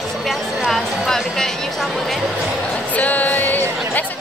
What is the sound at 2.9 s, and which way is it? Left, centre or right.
Music, left.